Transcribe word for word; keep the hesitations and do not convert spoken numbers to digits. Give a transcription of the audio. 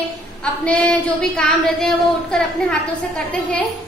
अपने जो भी काम रहते हैं वो उठकर अपने हाथों से करते हैं।